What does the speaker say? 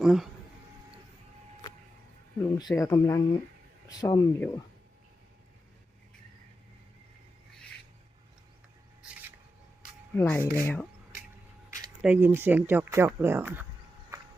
เนาะ ลุงเสือกำลังซ่อมอยู่ ไหลแล้ว ได้ยินเสียงจอกๆแล้ว